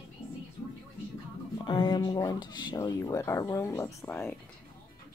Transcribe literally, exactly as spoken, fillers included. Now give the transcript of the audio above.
I am going to show you what our room looks like.